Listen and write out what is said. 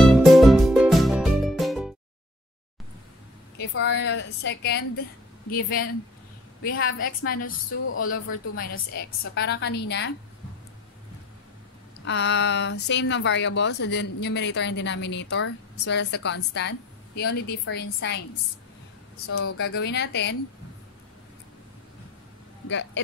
Okay, for our second given, we have x minus 2 all over 2 minus x. So, parang kanina, same ng variable, so the numerator and denominator, as well as the constant. They only differ in signs. So, gagawin natin,